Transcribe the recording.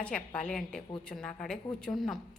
చెప్పాలి అంటే కూర్చున్నా కాడే కూర్చుంటున్నాం.